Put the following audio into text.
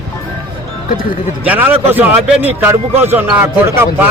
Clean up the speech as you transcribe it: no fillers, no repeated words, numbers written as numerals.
జనాల కోసం ఆపే నీ కడుపు కోసం నా కొడుక.